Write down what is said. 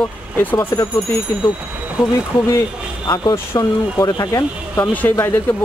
এই সোফা সেটের প্রতি কিন্তু খুবই খুবই আকর্ষণ করে থাকেন। তো আমি সেই ভাইদেরকে